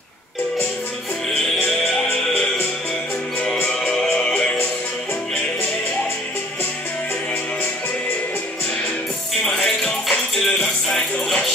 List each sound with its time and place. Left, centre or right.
3.6 s music: centre
9.4 s music: centre